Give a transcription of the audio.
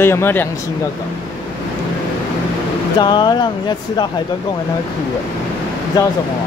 有没有良心的狗？你知道让人家吃到海端贡丸他会哭哎，你知道什么吗？